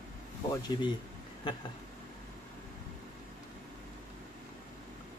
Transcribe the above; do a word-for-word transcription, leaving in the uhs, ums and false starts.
four G B.